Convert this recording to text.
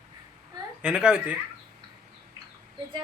ह्यानं काय होते? त्याच्या.